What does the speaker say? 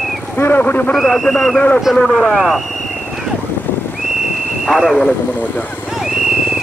வீரகுடி முருக அர்ஜுனா மேல செல்லனூரா. ஆறாவது இலக்கம் பண்ண வச்சான்.